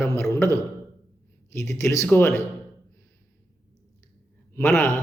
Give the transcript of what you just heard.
మరి ఉండదు. ఇది తెలుసుకోవాలి. మన.